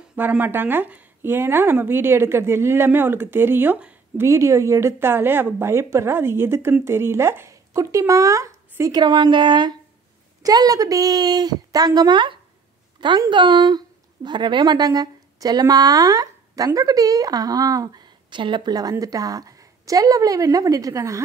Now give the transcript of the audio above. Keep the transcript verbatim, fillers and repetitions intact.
வரமாட்டாங்க. ஏன்னா நம்ம வீடியோ எடுக்கிறது எல்லாமே அவளுக்கு தெரியும். வீடியோ எடுத்தாலே அவள் பயப்படுறா, அது எதுக்குன்னு தெரியல. குட்டிமா சீக்கிரம் வாங்க. செல்ல குட்டி, தங்கம்மா, தங்கம் வரவே மாட்டாங்க. செல்லம்மா, தங்க குட்டி, ஆ செல்ல பிள்ளை வந்துட்டா. செல்ல பிள்ளை இவ என்ன பண்ணிட்டு இருக்கானா?